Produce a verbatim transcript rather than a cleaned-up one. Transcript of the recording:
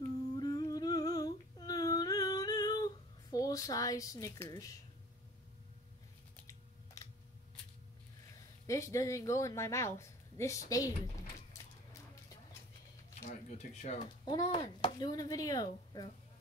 Full size Snickers. This doesn't go in my mouth. This stays with me. All right, go take a shower. Hold on, I'm doing a video, bro.